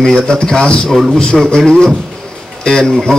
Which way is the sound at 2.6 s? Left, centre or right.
Centre.